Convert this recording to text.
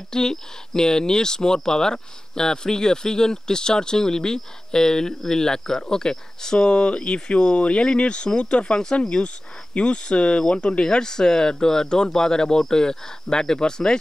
Battery needs more power, frequent discharging will occur. Okay, so if you really need smoother function, use 120 hertz. Don't bother about battery percentage.